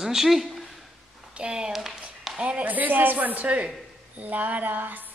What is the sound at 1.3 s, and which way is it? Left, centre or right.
Speech, right.